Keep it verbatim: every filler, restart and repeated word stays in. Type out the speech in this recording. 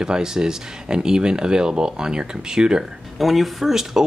Devices and even available on your computer. And when you first open